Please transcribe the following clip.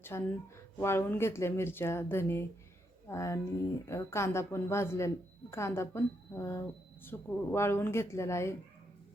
छान वाळवून घेतल्या मिरच्या, धने आणि कांदा पण भाजलेला, कांदा पण वाळवून घेतलेला आहे.